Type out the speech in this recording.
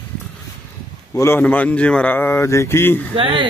बोलो हनुमान जी महाराज की।